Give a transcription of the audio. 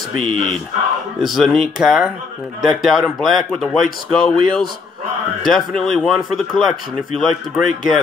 Speed. This is a neat car, decked out in black with the white skull wheels. Definitely one for the collection if you like the Great Gatsby.